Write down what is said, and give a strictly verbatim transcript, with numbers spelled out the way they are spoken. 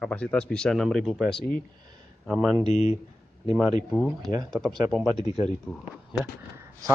Kapasitas bisa enam ribu P S I, aman di lima ribu ya, tetap saya pompa di tiga ribu ya.